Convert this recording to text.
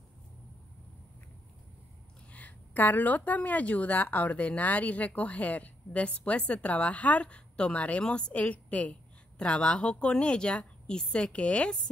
Carlota me ayuda a ordenar y recoger. Después de trabajar, tomaremos el té. Trabajo con ella y sé que es